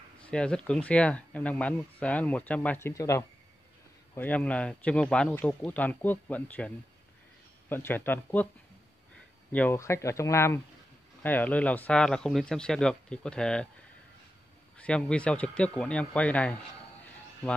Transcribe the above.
Xe rất cứng xe, em đang bán mức giá là 139 triệu đồng. Của em là chuyên mua bán ô tô cũ toàn quốc, vận chuyển toàn quốc. Nhiều khách ở trong Nam hay ở nơi nào xa là không đến xem xe được thì có thể xem video trực tiếp của bọn em quay này. Và.